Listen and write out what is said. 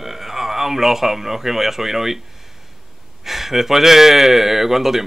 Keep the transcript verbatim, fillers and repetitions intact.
A un blog, a un blog que voy a subir hoy. Después de... ¿Cuánto tiempo?